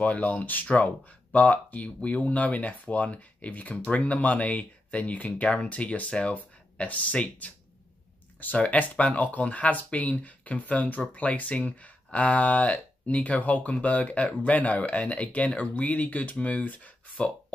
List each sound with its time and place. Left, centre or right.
0.0 s speech: left
8.5 s speech: left